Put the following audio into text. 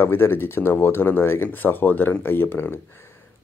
കവിത രചിച്ച നവോത്ഥാന നായകൻ സഹോദരൻ അയ്യപ്പനാണ്.